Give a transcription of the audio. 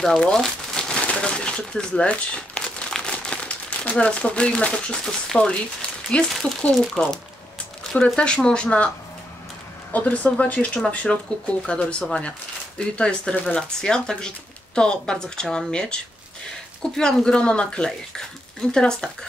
Udało. Teraz jeszcze ty zleć. A zaraz to wyjmę to wszystko z folii. Jest tu kółko, które też można odrysować. Jeszcze ma w środku kółka do rysowania. I to jest rewelacja, także to bardzo chciałam mieć. Kupiłam grono naklejek. I teraz tak.